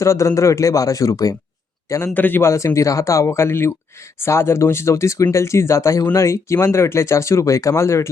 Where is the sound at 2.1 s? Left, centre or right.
Left.